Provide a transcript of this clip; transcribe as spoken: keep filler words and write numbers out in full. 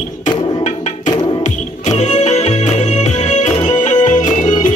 (no speech)